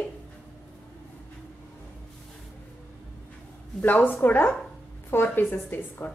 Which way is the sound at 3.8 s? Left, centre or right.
Left.